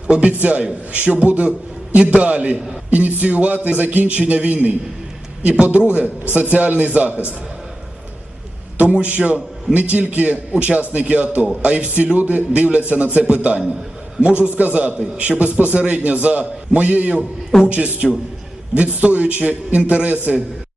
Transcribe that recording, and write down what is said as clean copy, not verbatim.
Обіцяю, що буду і далі ініціювати закінчення війни. І, по-друге, соціальний захист. Тому що не тільки учасники АТО, а й всі люди дивляться на це питання. Можу сказати, що безпосередньо за моєю участю, відстоюючи інтереси.